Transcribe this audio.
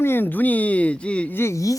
눈이 이제.